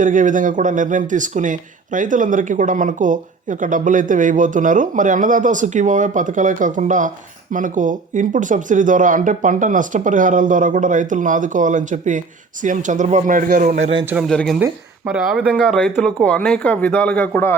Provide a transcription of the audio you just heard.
జరిగే విధంగా కూడా నిర్ణయం తీసుకుని రైతులందరికీ కూడా మనకు ఈ యొక్క డబ్బులు అయితే వేయబోతున్నారు. మరి అన్నదాత సుఖీభవ పథకాలే కాకుండా మనకు ఇన్పుట్ సబ్సిడీ ద్వారా అంటే పంట నష్టపరిహారాల ద్వారా కూడా రైతులను ఆదుకోవాలని చెప్పి సీఎం చంద్రబాబు నాయుడు గారు నిర్ణయించడం జరిగింది. మరి ఆ విధంగా రైతులకు అనేక విధాలుగా కూడా.